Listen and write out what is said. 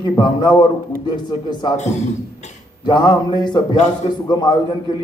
की भावना और उद्देश्य के साथ ही जहां हमने इस अभ्यास के सुगम आयोजन के लिए।